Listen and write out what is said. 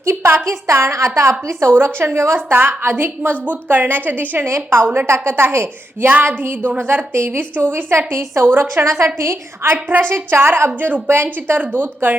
की पाकिस्तान आता आपली संरक्षण व्यवस्था अधिक मजबूत करण्याच्या दिशेने पावलं टाकत आहे. याआधी 2023-24 साठी संरक्षणासाठी 1804 अब्ज रुपयांची तरतूद.